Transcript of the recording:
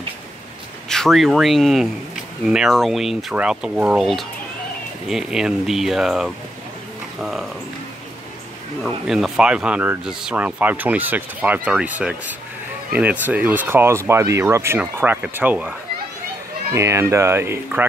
Tree ring narrowing throughout the world in the 500s. It's around 526 to 536, and it was caused by the eruption of Krakatoa. And